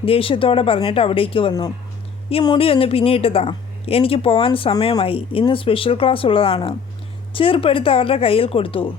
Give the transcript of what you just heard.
ദേഷ്യത്തോടെ പറഞ്ഞിട്ട് അവിടേക്ക് വന്നു. ഈ മുടിയൊന്ന് പിന്നിട്ടതാ, എനിക്ക് പോകാൻ സമയമായി. ഇന്ന് സ്പെഷ്യൽ ക്ലാസ് ഉള്ളതാണ്. ചീർപ്പെടുത്ത് അവരുടെ കയ്യിൽ കൊടുത്തു.